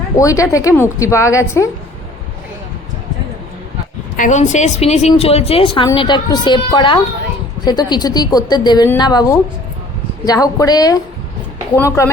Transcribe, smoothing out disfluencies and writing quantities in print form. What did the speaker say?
ওইটা থেকে মুক্তি পাওয়া গেছে। এখন শেষ ফিনিশিং চলছে, সামনেটা একটু সেভ করা, সে তো কিছুতেই করতে দেবেন না বাবু, যা হোক করে কোনো ক্রমে।